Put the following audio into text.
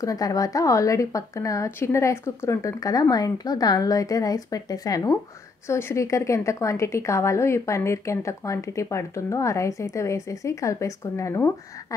తర్వాత ఆల్రెడీ పక్కన చిన్న రైస్ కుక్కర్ ఉంటుంది కదా మా ఇంట్లో, దానిలో అయితే రైస్ పెట్టేశాను. సో శ్రీకర్కి ఎంత క్వాంటిటీ కావాలో, ఈ పన్నీర్కి ఎంత క్వాంటిటీ పడుతుందో ఆ రైస్ అయితే వేసేసి కలిపేసుకున్నాను.